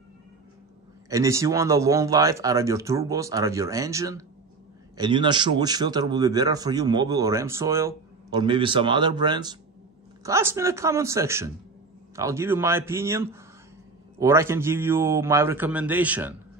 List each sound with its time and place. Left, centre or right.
1.1 s a man's voice: centre